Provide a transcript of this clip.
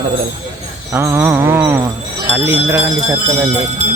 ಹಾಂ, ಅಲ್ಲಿ ಇಂದಿರಾ ಗಾಂಧಿ ಸರ್ಕಲಲ್ಲಿ.